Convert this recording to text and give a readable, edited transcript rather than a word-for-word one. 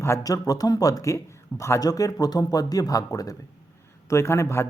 ভাজ্যর প্রথম পদকে ভাজকের প্রথম পদ দিয়ে ভাগ করে দেবে। তো এখানে ভাজ্য।